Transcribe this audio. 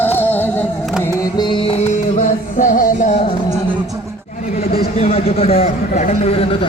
ദൃഷ്ടിമാക്കിക്കൊണ്ട് കടന്നു വരുന്നത്.